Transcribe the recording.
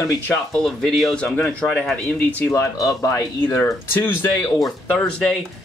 To be chock full of videos. I'm going to try to have MDT Live up by either Tuesday or Thursday.